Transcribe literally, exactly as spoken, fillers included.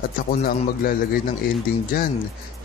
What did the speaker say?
At ako na ang maglalagay ng ending dyan.